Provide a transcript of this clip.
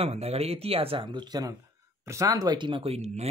भन्दा अगाडि यति आज हाम्रो च्यानल प्रशान्त वाइटीमा कोही नयाँ।